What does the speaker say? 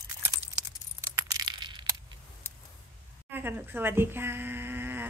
สวัสดีค่ะ